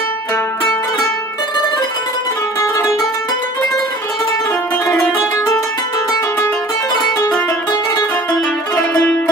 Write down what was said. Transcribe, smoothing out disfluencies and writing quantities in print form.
(no speech)